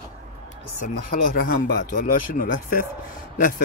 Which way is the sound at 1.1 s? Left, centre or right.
Left.